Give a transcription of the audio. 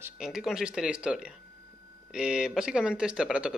¿En qué consiste la historia? Básicamente este aparato que